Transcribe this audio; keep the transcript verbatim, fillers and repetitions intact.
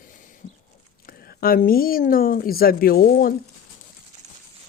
Аміно, Ізабіон.